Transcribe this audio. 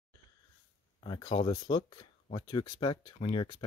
I call this look, What to Expect When You're Expecting.